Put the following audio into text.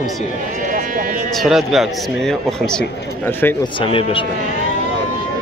50 تفراد باع ب 950، 2900 باش باع.